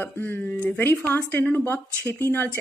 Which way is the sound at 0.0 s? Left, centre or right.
Left.